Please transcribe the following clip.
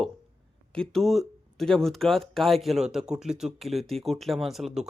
की तू तुझ्या भूतकाळात काय केलं होतं, कुठली चूक केली होती, कुठल्या माणसाला दुःख.